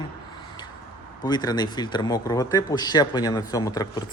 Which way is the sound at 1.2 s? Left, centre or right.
Centre.